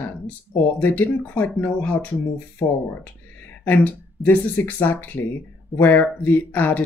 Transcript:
Or they didn't quite know how to move forward. And this is exactly where the added